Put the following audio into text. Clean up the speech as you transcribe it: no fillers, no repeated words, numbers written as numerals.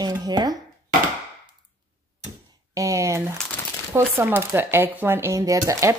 In here and put some of the eggplant in there. The